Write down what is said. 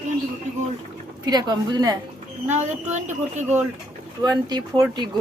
24K gold. ফিরে কম বুঝ না। না, ওদের 24K gold. 24T।